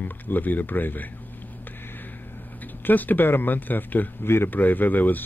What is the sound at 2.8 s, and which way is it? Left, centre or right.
Speech, left.